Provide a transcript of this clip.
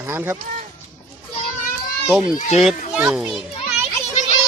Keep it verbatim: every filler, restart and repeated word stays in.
หารครับ ต้มจืดอืม